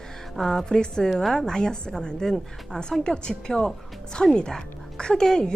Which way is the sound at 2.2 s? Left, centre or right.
Centre.